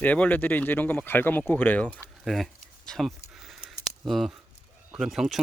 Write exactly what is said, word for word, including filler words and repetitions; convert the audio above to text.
애벌레들이 이제 이런 거 막 갉아먹고 그래요. 예, 참 어, 그런 병충.